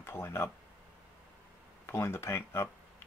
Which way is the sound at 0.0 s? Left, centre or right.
Left.